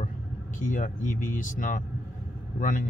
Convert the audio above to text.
Kia EVs not running.